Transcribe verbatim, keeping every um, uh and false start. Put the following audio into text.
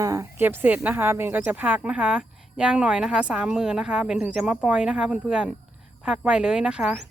เก็บเสร็จนะคะเบนก็จะพักนะคะย่างหน่อยนะคะสามมือนะคะเบนถึงจะมาปล่อยนะคะเพื่อนๆพักไว้เลยนะคะ